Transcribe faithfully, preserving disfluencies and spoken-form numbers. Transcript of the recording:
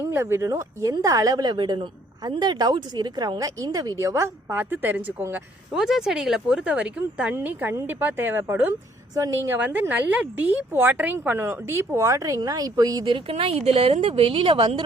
விடணும், எந்த அளவில் விடணும், அந்த டவுட்ஸ் இருக்கிறவங்க இந்த வீடியோவை பார்த்து தெரிஞ்சுக்கோங்க. ரோஜா செடிகளை பொறுத்த வரைக்கும் தண்ணி கண்டிப்பாக தேவைப்படும். ஸோ நீங்கள் வந்து நல்லா டீப் வாட்டரிங் பண்ணணும். டீப் வாட்டரிங்னா இப்போ இது இருக்குன்னா இதுலேருந்து வெளியில் வந்துடும்.